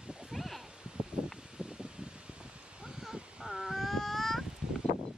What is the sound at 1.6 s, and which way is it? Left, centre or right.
Rustling leaves, right.